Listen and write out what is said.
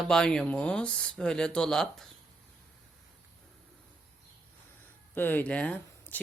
Banyomuz böyle dolap. Böyle.